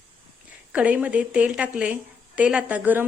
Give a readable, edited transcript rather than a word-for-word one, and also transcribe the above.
कढईमध्ये तेल टाकले. तेल आता गरम.